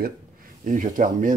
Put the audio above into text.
Et je termine.